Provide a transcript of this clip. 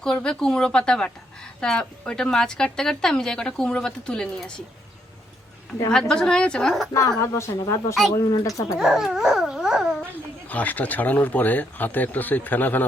করবে কুমড়ো পাতা বাটা। তা ওইটা মাছ কাটতে কাটতে আমি যাই কটা কুমড়ো পাতা তুলে নিয়ে আসি। ভাত বসানো হয়ে গেছে মা? না, ভাত বসাই না, ভাত বসাবো, ওই উনুনটা চাপা দেবো। আঁশটা ছাড়ানোর পরে হাতে একটা সেই ফেনা ফেনা।